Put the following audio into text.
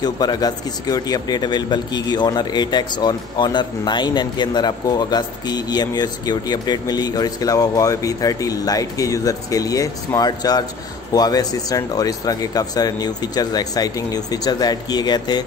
के ऊपर अगस्त की security update available की गई। Honor 8X और Honor 9N के अंदर आपको अगस्त की EMUI security update मिली और इसके अलावा Huawei P30 Lite के यूज़र्स के लिए smart charge, Huawei assistant और इस तरह के काफ़ी सारे new features, exciting new features add किए गए थे।